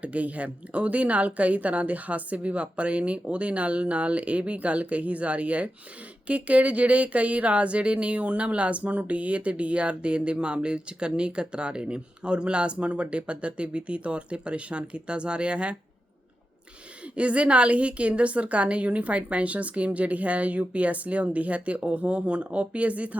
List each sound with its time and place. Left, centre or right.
0.0 s a woman's voice: right
17.2 s a woman's voice: right